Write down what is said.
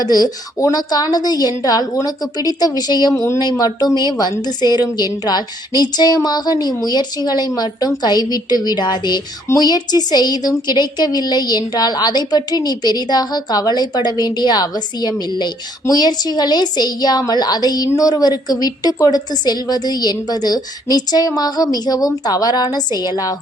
உனக்கானது என்றால், உனக்கு பிடித்த விஷயம் உன்னை மட்டுமே வந்து சேரும் என்றால் நிச்சயமாக நீ முயற்சிகளை மட்டும் கைவிட்டு விடாதே. முயற்சி செய்தும் கிடைக்கவில்லை என்றால் அதை பற்றி நீ பெரிதாக கவலைப்பட வேண்டிய அவசியமில்லை. முயற்சிகளே செய்யாமல் அதை இன்னொருவருக்கு விட்டு கொடுத்து செல்வது என்பது நிச்சயமாக மிகவும் தவறான செயலாகும்.